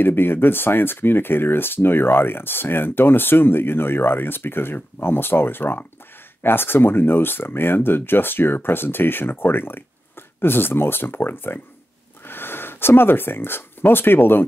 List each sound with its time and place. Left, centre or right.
0.0 s speech: left